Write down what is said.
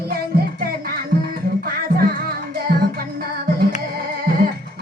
என்கிட்ட நானு பாசாங்க பண்ணவில்லை.